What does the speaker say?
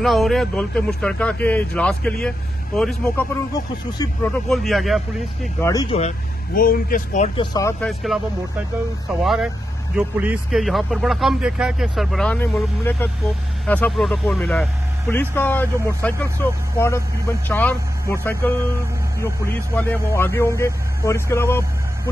हो रहे हैं दौलत मुश्तरका के इजलास के लिए और इस मौका पर उनको खुसूसी प्रोटोकॉल दिया गया है। पुलिस की गाड़ी जो है वो उनके स्क्वाड के साथ है। इसके अलावा मोटरसाइकिल सवार है जो पुलिस के यहाँ पर बड़ा कम देखा है कि सरबराह ममलिकत को ऐसा प्रोटोकॉल मिला है। पुलिस का जो मोटरसाइकिल स्क्वाड है, तकरीबन 4 मोटरसाइकिल जो पुलिस वाले हैं वो आगे होंगे और इसके अलावा।